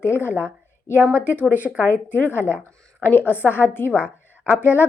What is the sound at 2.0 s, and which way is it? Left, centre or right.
A woman's voice, left.